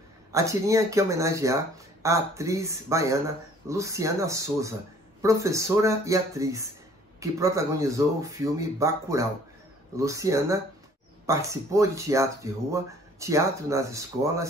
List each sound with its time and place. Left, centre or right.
0.3 s speech: centre